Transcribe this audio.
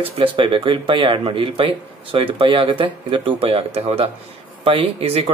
Plus pi ಬೇಕು. ಇಲ್ಲಿ pi add ಮಾಡಿ, ಇಲ್ಲಿ ಪೈ, ಸೊ ಇದು ಪೈ ಆಗುತ್ತೆ, ಇದು 2 ಪೈ ಆಗುತ್ತೆ, ಹೌದಾ? Pi is equal.